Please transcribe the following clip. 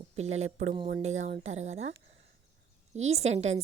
పిల్లలు ఎప్పుడు మొండిగా ఉంటారు కదా. ఈ సెంటెన్స్.